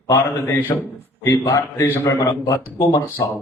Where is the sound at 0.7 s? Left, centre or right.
Left.